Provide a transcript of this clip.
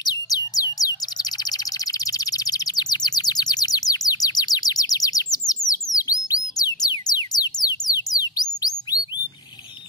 (no speech)